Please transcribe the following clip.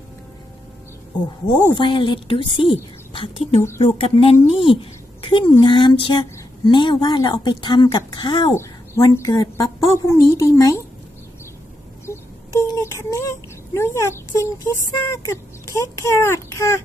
โอ้โห ไวโอเลตดูสิ ผักที่หนูปลูกกับแนนนี่ ขึ้นงามเชียวแม่ว่าเราเอาไปทำกับข้าว วันเกิดบับเบิ้ลพรุ่งนี้ดีไหม ดีเลยค่ะแม่ หนูอยากกินพิซซ่ากับเค้กแครอทค่ะ